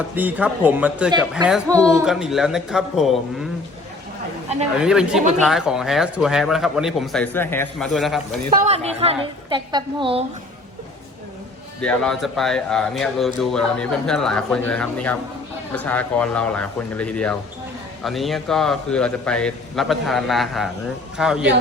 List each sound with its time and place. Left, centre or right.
0.2 s a man's voice: centre
4.8 s a man's voice: centre
8.6 s a woman's voice: centre
11.8 s a man's voice: centre